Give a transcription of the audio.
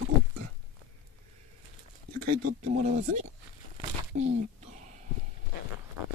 こっか。じゃ買い取ってもらわずに。